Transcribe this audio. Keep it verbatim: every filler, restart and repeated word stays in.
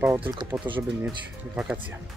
Tylko po to, żeby mieć wakacje.